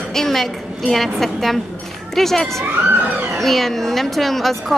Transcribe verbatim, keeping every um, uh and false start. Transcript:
Én meg ilyenet szedtem. Rizset, ilyen nem tudom, az.